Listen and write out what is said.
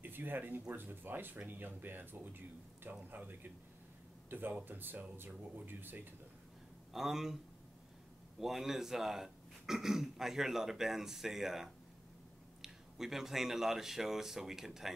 If you had any words of advice for any young bands, what would you tell them, how they could develop themselves, or what would you say to them? One is, I hear a lot of bands say, we've been playing a lot of shows so we can